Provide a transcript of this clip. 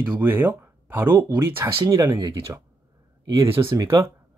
누구예요? 바로 우리 자신이라는 얘기죠. 이해되셨습니까?